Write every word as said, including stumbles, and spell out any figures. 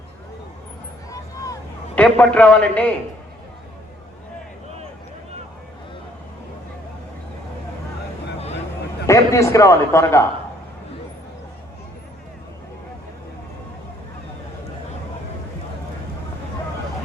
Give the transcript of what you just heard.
Tape పట్టు రావాలండి. Tape తీసుకురావాలి త్వరగా.